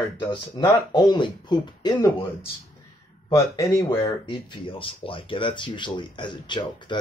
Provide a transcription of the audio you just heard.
Does not only poop in the woods, but anywhere it feels like it. That's usually as a joke.